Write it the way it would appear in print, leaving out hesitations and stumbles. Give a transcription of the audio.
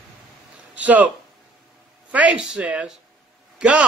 So, faith says God.